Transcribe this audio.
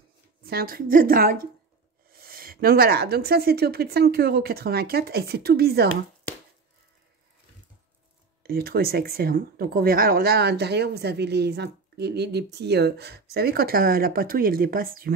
C'est un truc de dingue. Donc voilà, donc ça c'était au prix de 5,84 € et c'est tout bizarre. Hein. J'ai trouvé ça excellent. Donc on verra. Alors là, à l'intérieur, vous avez les petits... vous savez, quand la patouille, elle dépasse du